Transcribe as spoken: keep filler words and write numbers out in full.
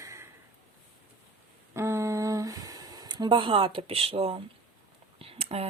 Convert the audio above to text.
Багато пішло.